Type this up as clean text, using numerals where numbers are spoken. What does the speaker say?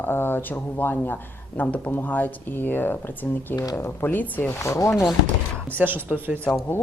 Чергування нам допомагають і працівники поліції, охорони. Все, що стосується оголошень.